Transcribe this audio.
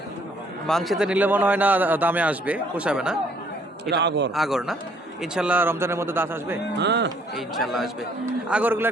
মাংসেতে নিলে মনে হয় না দামে আসবে, পোষাবে না। এটা আগর। আগর না? ইনশাল্লাহ রমজানের মধ্যে দাঁত আসবে। হ্যাঁ। ইনশাল্লাহ আসবে। আগরগুলো।